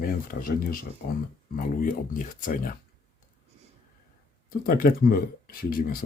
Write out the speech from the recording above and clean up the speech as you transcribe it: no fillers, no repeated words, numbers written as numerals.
Miałem wrażenie, że on maluje od niechcenia. To tak jak my siedzimy sobie.